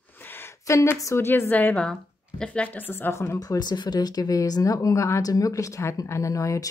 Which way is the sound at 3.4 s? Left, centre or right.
Left.